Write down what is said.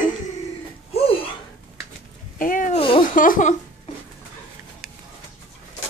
Ew.